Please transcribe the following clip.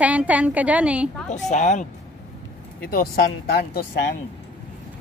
10-10 ka dyan eh. Ito sand. Ito santan. Ito sand.